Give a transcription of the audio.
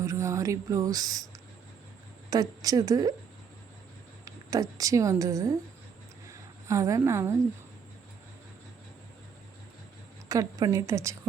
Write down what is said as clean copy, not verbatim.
ஒரு ஆரி ப்ளவுஸ் தைச்சி வந்தது. அதை நான் கட் பண்ணி தைச்சி.